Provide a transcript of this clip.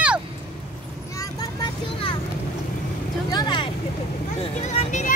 Nhà bác Trương à? Trương này. Bác Trương ăn đi.